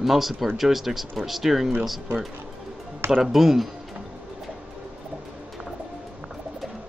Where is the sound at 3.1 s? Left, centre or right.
Centre.